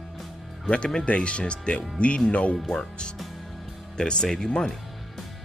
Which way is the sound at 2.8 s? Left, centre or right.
Left.